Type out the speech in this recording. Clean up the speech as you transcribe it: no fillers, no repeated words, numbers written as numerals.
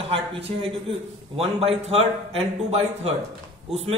Heart पीछे है, क्योंकि 1/3 एंड 2/3 उसमें।